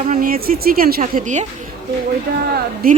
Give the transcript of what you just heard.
আমরা নিয়েছি চিকেন সাথে দিয়ে, তো ওইটা দিল।